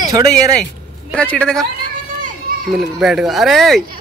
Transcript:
छोड़ो ये रहे। देखा चीटा देखा, मिल बैठ गया। अरे।